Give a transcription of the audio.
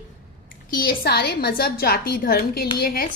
कि ये सारे मजहब, जाति, धर्म के लिए है।